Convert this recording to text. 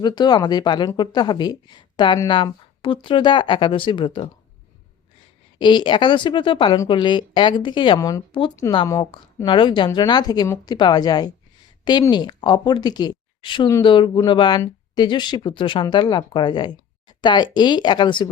ব্রত আমাদের পালন করতে হবে, তার নাম পুত্রদা একাদশী ব্রত। এই একাদশী ব্রত পালন করলে একদিকে যেমন পুত নামক নরক যন্ত্রণা থেকে মুক্তি পাওয়া যায়, তেমনি অপরদিকে সুন্দর, গুণবান, তেজস্বী পুত্র সন্তান লাভ করা যায়। তাই এই একাদশী।